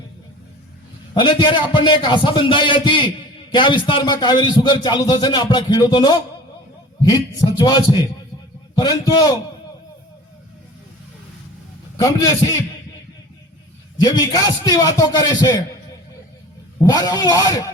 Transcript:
અને ત્યારે આપણને એક આશા બંધાઈ હતી કે આ વિસ્તારમાં કાવેરી સુગર ચાલુ થશે ને આપણા ખેડૂતોનો હિત સચવાશે. પરંતુ કમનસીબ, જે વિકાસની વાતો કરે છે, વારંવાર.